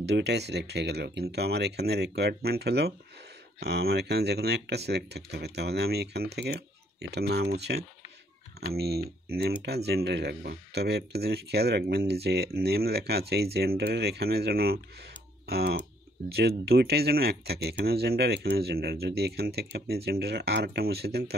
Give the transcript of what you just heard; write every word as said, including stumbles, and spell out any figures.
দুইটাই সিলেক্ট হয়ে গেল। কিন্তু আমার এখানে রিকোয়ারমেন্ট হলো আমার এখানে যে কোনো একটা সিলেক্ট থাকতে হবে। তাহলে আমি এখান থেকে এটা না মুছে আমি নেমটা জেন্ডারে রাখবো। তবে একটা জিনিস খেয়াল রাখবেন যে নেম লেখা আছে এই জেন্ডারের এখানে যেন যে দুইটাই যেন এক থাকে, এখানেও জেন্ডার এখানেও জেন্ডার। যদি এখান থেকে আপনি জেন্ডারের আরটা মুছে দেন।